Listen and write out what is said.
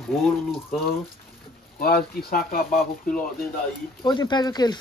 Bolo no chão. Quase que se acabava o filodendro aí. Onde pega aquele.